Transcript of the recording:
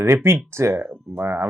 Rapid.